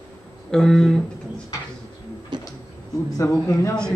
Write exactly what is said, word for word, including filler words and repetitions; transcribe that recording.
Euh, Ça vaut combien?